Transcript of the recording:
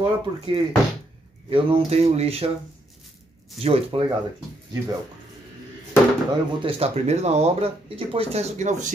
Agora porque eu não tenho lixa de 8 polegadas aqui, de velcro. Então eu vou testar primeiro na obra e depois testo aqui na oficina.